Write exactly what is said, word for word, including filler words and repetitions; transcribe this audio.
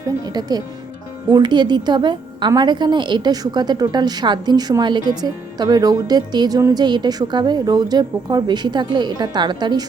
এটাকে উল্টিয়ে দিতে হবে। আমার এখানে এটা শুকাতে টোটাল সাত দিন সময় লেগেছে, তবে রৌদ্রের তেজ অনুযায়ী এটা শুকাবে। রৌদ্রের প্রখর বেশি থাকলে এটা তাড়াতাড়ি।